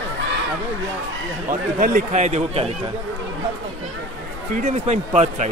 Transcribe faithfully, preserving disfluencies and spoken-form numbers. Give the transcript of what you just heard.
और इधर लिखा है, देखो क्या लिखा है, freedom is my birth right.